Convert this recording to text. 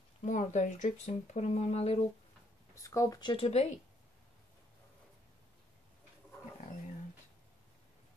More of those drips and put them on my little sculpture to be. Get around.